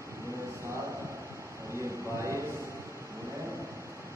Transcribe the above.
गुणे 7 और ये 22 गुणे।